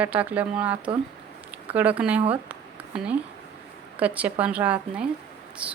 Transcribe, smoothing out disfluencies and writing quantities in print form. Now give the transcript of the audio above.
टाकल्यामुळं आतून कडक नाही होत आणि कच्चे पण राहत नाही.